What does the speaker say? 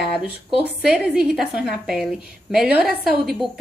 Coceiras e irritações na pele, melhora a saúde bucal.